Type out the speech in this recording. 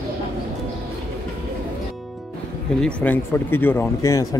जी Frankfurt की जो रौनकें हैं।